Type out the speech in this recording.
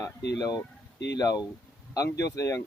Ilaw, ilaw. Ang Diyos ay ang